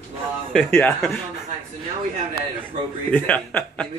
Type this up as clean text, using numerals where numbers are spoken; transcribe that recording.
Lava. Yeah. Now it's on the high. So now we have it at an appropriate setting.